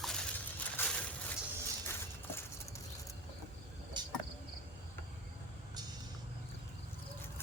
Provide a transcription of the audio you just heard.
(no speech)